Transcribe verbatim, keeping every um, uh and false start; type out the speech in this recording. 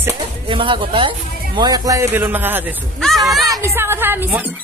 এই মাখা গোটাই মই একলাই এই বেলুন মাখা সাজাইছো। মিছা কথা, মিছা কথা, মিছা।